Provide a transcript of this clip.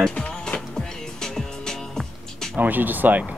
I want you to just